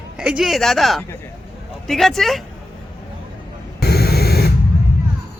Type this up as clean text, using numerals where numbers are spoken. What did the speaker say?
এই যে দাদা, ঠিক আছে।